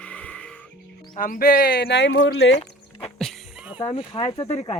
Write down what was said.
आंबे नाही मोरले, आता आम्ही खायचं तरी काय?